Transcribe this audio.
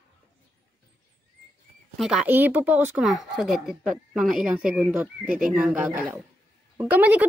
Ika, ipopokus ko ma. Saglit, mga ilang segundo, titignan gagalaw. Huwag ka malikot.